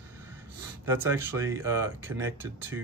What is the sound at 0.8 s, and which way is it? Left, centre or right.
Speech, centre.